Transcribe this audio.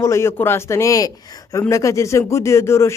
Maamulayo kuraastani xubno ka tirsan guddida doorasho.